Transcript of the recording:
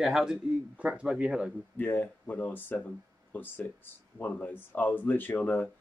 Yeah, how did you crack the back of your head open? Yeah, when I was 7 or 6, one of those. I was literally on a.